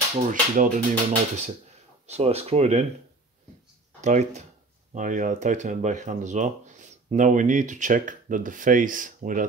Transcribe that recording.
Probably she doesn't even notice it. So I screw it in tight. I tighten it by hand as well. Now we need to check that the face with that